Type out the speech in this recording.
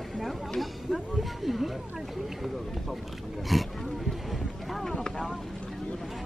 No, no, no, you don't. He hurt you. Hello, fella.